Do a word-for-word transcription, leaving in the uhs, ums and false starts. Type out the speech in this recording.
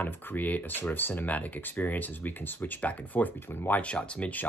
Of create a sort of cinematic experience as we can switch back and forth between wide shots, mid shots,